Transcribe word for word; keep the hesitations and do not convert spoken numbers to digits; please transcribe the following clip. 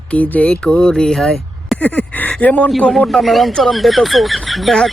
কি যে করি হায়। এমন কোমরটা নাড়ান চারান দিতেছো বেহা।